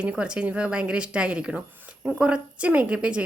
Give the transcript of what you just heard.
കുറച്ച് കഴിഞ്ഞപ്പോൾ ഭയങ്കര ഇഷ്ടമായിരിക്കണം. കുറച്ച് മേക്കപ്പേ.